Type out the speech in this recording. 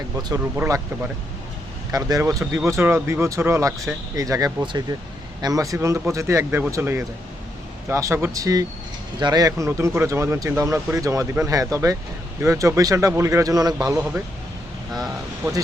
এক বছরের উপরও লাগতে পারে, কারো 1.5 বছর, 2 বছর, 2 বছরও লাগছে এই জায়গায় পৌঁছাইতে, এম্বাসি পর্যন্ত পৌঁছাইতে 1-1.5 বছর লেগে যায়। তো আশা করছি যারাই এখন নতুন করে জমা দেবেন, চিন্তা ভাবনা করি জমা দিবেন। হ্যাঁ, তবে 2024 সালটা বুলগেরিয়ার জন্য অনেক ভালো হবে। 25।